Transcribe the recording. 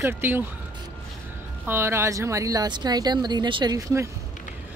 करती हूँ। और आज हमारी लास्ट नाइट है मदीना शरीफ में।